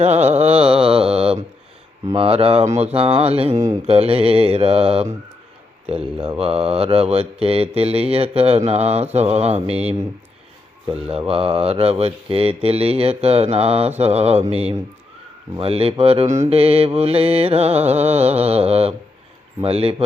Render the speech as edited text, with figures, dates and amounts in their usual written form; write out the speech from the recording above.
మారాము సాలింకలేరా. తెల్లవార వచ్చే తెలియక నా స్వామి, తెల్లవార వచ్చే తెలియక నా స్వామి, మళ్ళీ పరుండేవులేరా, మళ్ళీ.